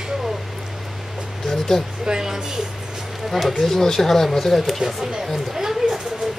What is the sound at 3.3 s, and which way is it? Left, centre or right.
Speech, centre.